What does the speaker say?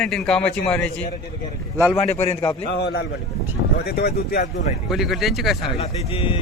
कामाची मारण्याची लाल बांडेपर्यंत का आपली? हो, लाल बांडी. तेव्हा दूध ते आज दूर राहिले. पलीकडे त्यांची काय सांगायची? त्याची.